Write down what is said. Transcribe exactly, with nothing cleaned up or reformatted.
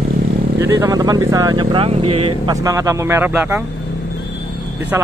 Jadi teman-teman bisa nyebrang di pas banget lampu merah belakang. Bisa.